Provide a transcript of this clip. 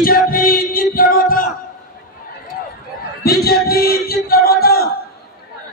BJP Tipra Motha, BJP Tipra Motha.